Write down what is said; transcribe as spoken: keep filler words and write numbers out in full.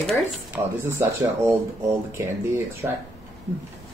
Flavors. Oh, this is such an old, old candy. Let's try.